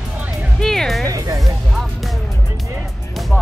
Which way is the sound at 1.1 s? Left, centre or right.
Right.